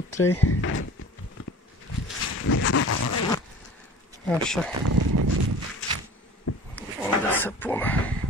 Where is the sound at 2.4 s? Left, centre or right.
Left.